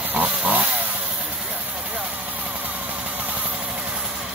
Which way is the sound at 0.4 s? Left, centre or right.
Right.